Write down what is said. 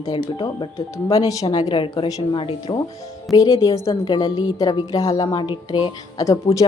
ಅಂತ ಹೇಳ್ಬಿಟ್ಟು. ಬಟ್ ತುಂಬಾ ಚೆನ್ನಾಗಿ ಡೆಕೋರೇಷನ್ ಮಾಡಿದರು. ಬೇರೆ ದೇವಸ್ಥಾನಗಳಲ್ಲಿ ಈ ಥರ ವಿಗ್ರಹ ಎಲ್ಲ ಮಾಡಿಟ್ಟರೆ ಅಥವಾ ಪೂಜೆ.